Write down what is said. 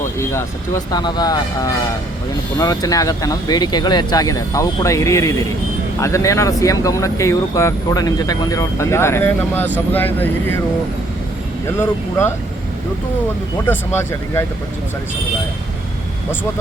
ಈಗ ಸಚಿವ ಸ್ಥಾನದ ಏನು ಪುನರಚನೆ ಆಗುತ್ತೆ ಅನ್ನೋದು ಬೇಡಿಕೆಗಳು ಹೆಚ್ಚಾಗಿದೆ. ತಾವು ಕೂಡ ಹಿರಿಯರಿದ್ದೀರಿ. ಅದನ್ನೇನಾದ್ರು ಸಿಎಂ ಗಮನಕ್ಕೆ ಇವರು ಕೂಡ ನಿಮ್ಮ ಜೊತೆಗೆ ಬಂದಿರೋರು ತಂದಿದ್ದಾರೆ? ಈಗಾಗಲೇ ನಮ್ಮ ಸಮುದಾಯದ ಹಿರಿಯರು ಎಲ್ಲರೂ ಕೂಡ, ಇವತ್ತು ಒಂದು ದೊಡ್ಡ ಸಮಾಜ ಲಿಂಗಾಯತ ಪಂಚಮಸಾಲಿ ಸಮುದಾಯ, ಬಸವ.